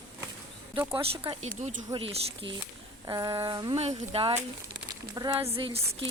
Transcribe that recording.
До кошика йдуть горішки. Мигдаль, бразильський.